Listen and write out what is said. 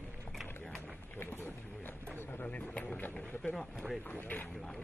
Solo questo, però resta bene o male.